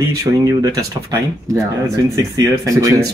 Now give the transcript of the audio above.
Showing you the test of time. Yeah, it's been 6 years and going.